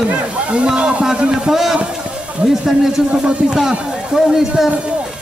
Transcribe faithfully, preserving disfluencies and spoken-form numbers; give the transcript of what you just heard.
Umaatake na po. Mister Nelson Bautista to Mister